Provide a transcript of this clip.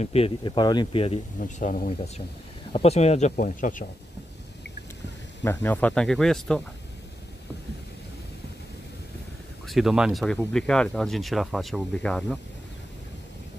Olimpiadi e Paralimpiadi non ci saranno comunicazioni. Al prossimo video dal Giappone, ciao ciao. Beh, abbiamo fatto anche questo, così domani so che pubblicare, oggi non ce la faccio a pubblicarlo.